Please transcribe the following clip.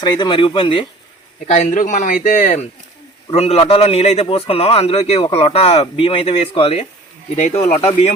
అయితే మరిగిపోయింది. ఇక ఇందులోకి మనం అయితే 2 లొటాలో నీళ్ళు అయితే పోసుకుందాం. అందులోకి ఒక లొటా బియ్యం అయితే వేసుకోవాలి. ఇదైతే ఒక లొటా బియ్యం.